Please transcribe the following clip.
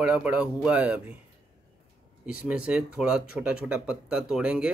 बड़ा बड़ा हुआ है अभी, इसमें से थोड़ा छोटा छोटा पत्ता तोड़ेंगे।